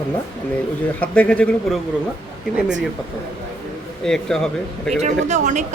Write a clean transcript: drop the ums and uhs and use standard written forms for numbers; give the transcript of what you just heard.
না, মানে ওই যে হাত দেখে যেগুলো পুরো পুরো না, কিন্তু এরিয়ার পাথর। এই একটা হবে। এটার মধ্যে অনেক।